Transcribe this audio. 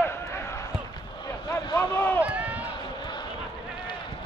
Via, sali, uomo!